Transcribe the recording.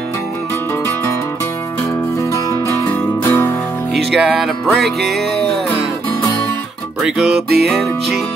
He's got to break it, break up the energy.